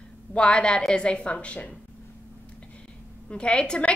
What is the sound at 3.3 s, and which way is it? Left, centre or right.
Speech, left.